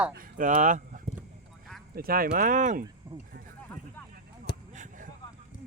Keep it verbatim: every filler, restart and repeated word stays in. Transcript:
เหรอ ไม่ใช่มั้ง